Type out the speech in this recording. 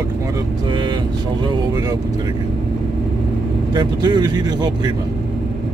Maar dat zal zo wel weer opentrekken. De temperatuur is in ieder geval prima.